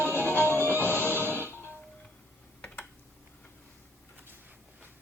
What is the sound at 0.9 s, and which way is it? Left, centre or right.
Music, left.